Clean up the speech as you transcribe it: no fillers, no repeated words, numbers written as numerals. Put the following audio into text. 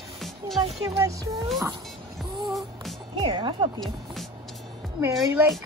You like your mushroom? Here, I'll help you. Mary Lake.